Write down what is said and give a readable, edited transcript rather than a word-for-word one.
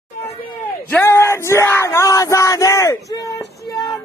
Jin jiyan azadî!